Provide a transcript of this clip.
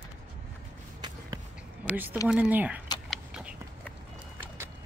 Where's the one in there?